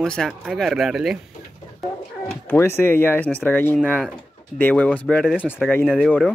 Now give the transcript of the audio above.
Vamos a agarrarle. Pues ella es nuestra gallina de huevos verdes, nuestra gallina de oro.